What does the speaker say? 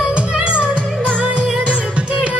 ഒന്നായകറ്റിടാൻ.